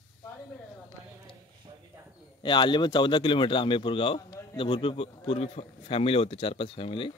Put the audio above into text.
हे आले मग 14 किलोमीटर आंबेपूर गाव. इथं भरपूर पूर्वी फॅमिली होते, 4-5 फॅमिली.